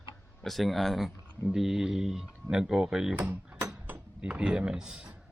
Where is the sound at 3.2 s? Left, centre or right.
Right.